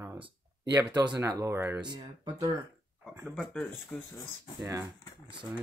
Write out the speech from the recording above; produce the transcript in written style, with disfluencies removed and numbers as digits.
Yeah, but those are not lowriders. Yeah, but they're exclusives. Yeah. So.